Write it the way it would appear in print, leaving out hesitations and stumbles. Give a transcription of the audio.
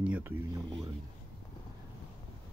Нету ее не в городе.